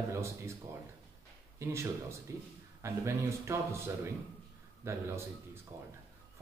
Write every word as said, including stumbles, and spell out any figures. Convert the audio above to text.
Velocity is called initial velocity, and when you stop observing, that velocity is called.